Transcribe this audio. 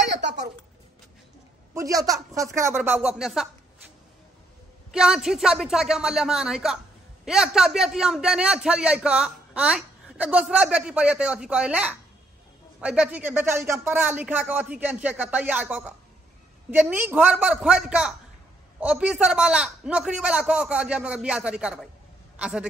एतऽ पर बुझियौ तऽ सब्सक्राइबर बाबू अपने सब के अहाँ छिछा बिछा के हमर मेहमान है का। एकटा बेटी हम देने छलियै का आँय, तऽ दोसरा बेटी पर एतै अथी कहै ले। ओहि बेटीके बेचारीके हम पढ़ा लिखा कऽ अथी केने छियै कऽ तैयार कऽ कऽ जे नीक घर पर खोजि कऽ ऑफिसर वाला नौकरी वाला कऽ कऽ जे हम बियाह शादी करबै। आ से।